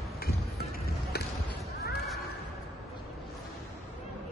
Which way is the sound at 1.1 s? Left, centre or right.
Left.